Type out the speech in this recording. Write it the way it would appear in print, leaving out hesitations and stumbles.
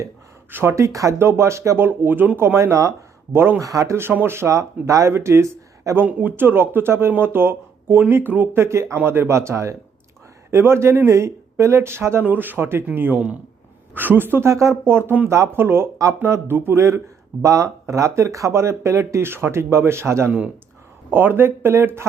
সঠিক খাদ্যাভ্যাস কেবল ওজন কমায় না, বরং হার্টের সমস্যা, ডায়াবেটিস এবং উচ্চ রক্তচাপের মতো ক্রনিক রোগ থেকে আমাদের বাঁচায়। এবার জেনে নেই প্লেট সাজানোর সঠিক নিয়ম। সুস্থ থাকার প্রথম ধাপ হলো আপনার দুপুরের বা রাতের খাবারের প্লেটটি সঠিকভাবে সাজানো। অর্ধেক প্লেট।